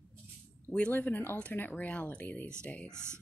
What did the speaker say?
We live in an alternate reality these days.